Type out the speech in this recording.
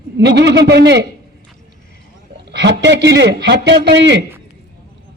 निगृहीतपणे हत्या केली. हत्याच नाही.